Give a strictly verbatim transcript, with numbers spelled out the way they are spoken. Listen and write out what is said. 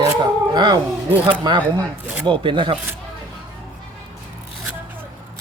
ครับอ้าวดูครับหมาผมบอกเป็นนะครับ